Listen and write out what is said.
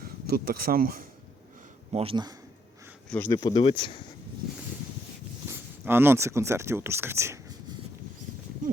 Тут так само можна завжди подивитися. Анонси концертів у Трускавці. Ну,